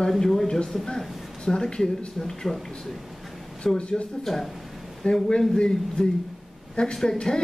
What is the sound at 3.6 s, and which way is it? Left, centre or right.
Speech, left.